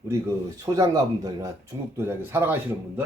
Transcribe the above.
우리 그 소장가분들이나 중국 도자기 사랑하시는 분들.